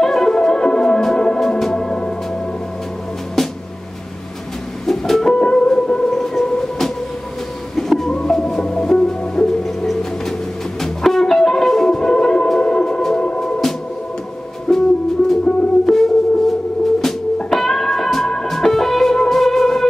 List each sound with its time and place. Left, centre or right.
0.0 s music: centre
3.4 s music: centre
4.8 s music: centre
10.8 s music: centre
15.4 s music: centre